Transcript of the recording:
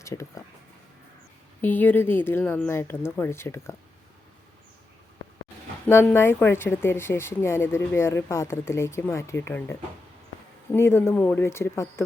കുഴച്ചെടുക്കാം. ഈ ഒരു രീതിയിൽ നന്നായിട്ടൊന്ന് കുഴച്ചെടുക്കാം. നന്നായി കുഴച്ചെടുത്തതിന് ശേഷം ഞാനിതൊരു വേറൊരു പാത്രത്തിലേക്ക് മാറ്റിയിട്ടുണ്ട്. ഇനി ഇതൊന്ന് മൂടി വെച്ചൊരു 10